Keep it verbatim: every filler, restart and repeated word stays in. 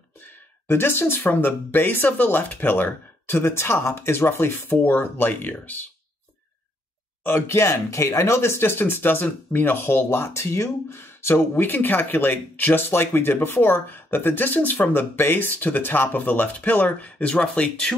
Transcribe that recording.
The distance from the base of the left pillar to the top is roughly four light years. Again, Kate, I know this distance doesn't mean a whole lot to you, so we can calculate, just like we did before, that the distance from the base to the top of the left pillar is roughly two.